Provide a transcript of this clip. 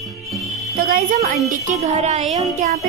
तो गाइस हम आंटी के घर आए हैं, उनके यहाँ पे।